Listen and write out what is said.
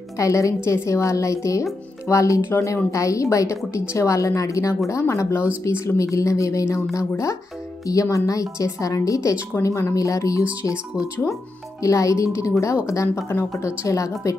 Tailoring చేసే వాళ్ళైతే వాళ్ళ ఇంట్లోనే ఉంటాయి. బయట కుట్టించే వాళ్ళని అడిగినా కూడా మన బ్లౌజ్ పీస్లు మిగిలినవి ఏవైనా ఉన్నా కూడా ఇయ్యమన్నా ఇచ్చేస్తారండి. తెచ్చుకొని మనం ఇలా రీయూస్ చేసుకోవచ్చు. ఇలా ఐదింటిని కూడా ఒకదాని పక్కన ఒకటి వచ్చేలాగా.